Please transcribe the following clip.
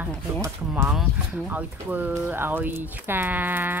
គាត់កំងឲ្យធ្វើឲ្យឆ្ការ។